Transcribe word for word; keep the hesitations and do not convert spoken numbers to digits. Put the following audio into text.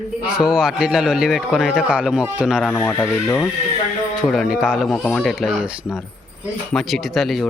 So అట్లా ఇట్లా లొల్లి పెట్టుకొని అయితే కాళ్ళు మొక్కుతున్నారు అనమాట వీళ్ళు. చూడండి, కాళ్ళు మొక్కమంటే ఎట్లా చేస్తున్నారు. మా చిట్టి తల్లి.